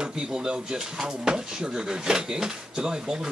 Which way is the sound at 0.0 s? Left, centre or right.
Centre.